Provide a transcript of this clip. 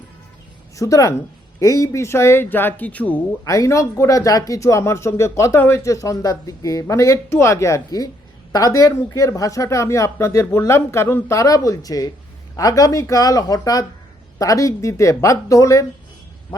সুতরাং এই বিষয়ে যা কিছু আইনজ্ঞরা যা কিছু আমার সঙ্গে কথা হয়েছে সন্ধ্যার দিকে, মানে একটু আগে আর কি, তাদের মুখের ভাষাটা আমি আপনাদের বললাম, কারণ তারা বলছে আগামীকাল হঠাৎ তারিখ দিতে বাধ্য হলেন।